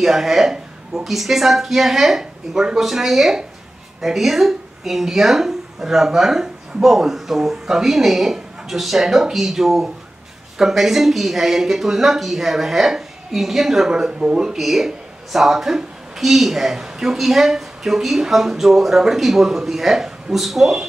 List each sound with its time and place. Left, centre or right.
0.0 s speech: centre
13.8 s speech: centre
14.6 s speech: centre